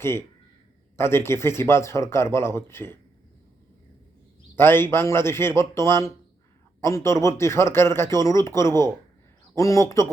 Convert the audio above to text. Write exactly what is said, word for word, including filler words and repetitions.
তাদেরকে ফেসিবাদ সরকার বলা হচ্ছে। তাই বাংলাদেশের বর্তমান অন্তর্বর্তী সরকারের কাছে অনুরোধ করব, উন্মুক্ত।